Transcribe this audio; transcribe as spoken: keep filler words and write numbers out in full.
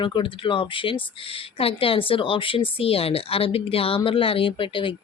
കൊടുത്തിട്ടുള്ള options. Correct answer option C ആണ്. Arabic ഗ്രാമറിൽ അറിയപ്പെട്ട വ്യക്തി.